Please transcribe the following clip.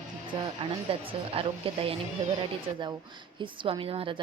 आनंदाचं, आरोग्यदायी आणि भरभराटीचं जावो, हीच स्वामी महाराजांना.